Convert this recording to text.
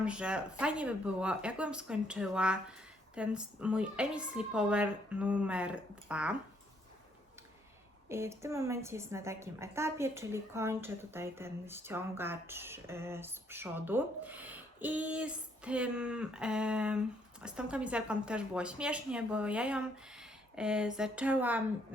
Że fajnie by było, jakbym skończyła ten mój Emi Slipover numer 2. I w tym momencie jest na takim etapie, czyli kończę tutaj ten ściągacz z przodu. I z tą kamizelką też było śmiesznie, bo ja ją zaczęłam.